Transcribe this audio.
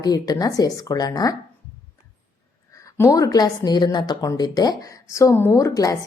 ಹಿಟ್ಟನ್ನು ಸೇರಿಸ್ಕೊಳ್ಳೋಣ. 3 ಗ್ಲಾಸ್ ನೀರನ್ನು ತಗೊಂಡಿದ್ದೆ. So 3 glass.